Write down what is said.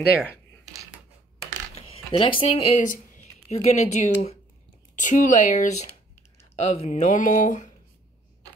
There. The next thing is you're going to do 2 layers of normal.